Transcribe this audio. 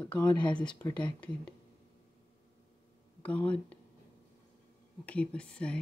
But God has us protected. God will keep us safe.